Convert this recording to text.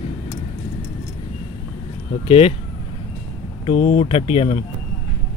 Okay, 230 mm।